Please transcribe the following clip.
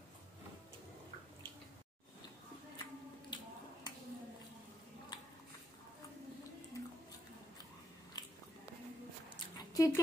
Chicken.